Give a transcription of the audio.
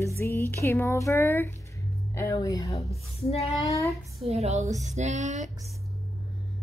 Z came over and we have snacks. We had all the snacks.